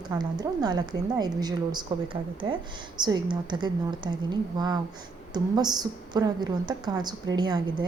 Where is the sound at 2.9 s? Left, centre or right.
Centre.